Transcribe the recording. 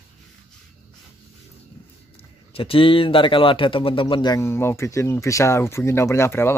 Jadi ntar kalau ada teman-teman yang mau bikin bisa hubungi nomornya berapa,